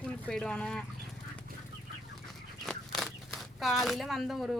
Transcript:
ஸ்கூலுக்கு போயிடுவானோ. காலையில் வந்தோம் ஒரு.